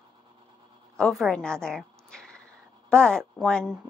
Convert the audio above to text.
over another. But when